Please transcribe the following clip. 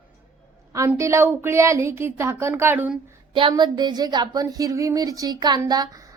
आमटीला उकळी आली की झाकण काढून त्यामध्ये जे आपण हिरवी मिरची, कांदा.